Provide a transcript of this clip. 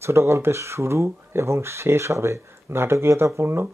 ছোট গল্পের শুরু এবং শেষ হবে নাটকীয়তাপূর্ণ।